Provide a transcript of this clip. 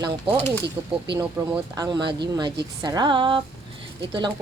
Lang po, hindi ko po pinopromote ang Maggi Magic Sarap. Ito lang po.